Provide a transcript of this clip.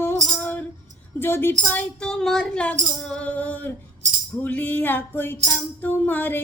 যদি পাই তোমার লাগর, খুলিয়া কইতাম তোমারে।